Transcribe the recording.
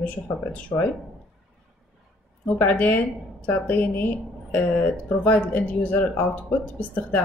بنشوفها بعد شوي. وبعدين تعطيني provide ال end user ال output باستخدام.